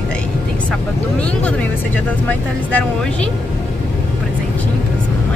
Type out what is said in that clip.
Daí tem sábado, domingo, domingo vai ser dia das mães, então eles deram hoje um presentinho pras mamães.